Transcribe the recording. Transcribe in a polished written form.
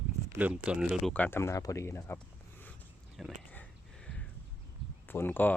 เริ่มต้นฤดูการทำนาพอดีนะครับ เห็นไหม ฝนก็